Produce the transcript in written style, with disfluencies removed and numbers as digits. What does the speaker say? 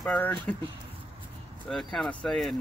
Bird. Kind of saying.